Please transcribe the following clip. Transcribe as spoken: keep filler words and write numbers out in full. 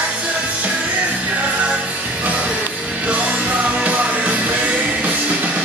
Don't know what it means.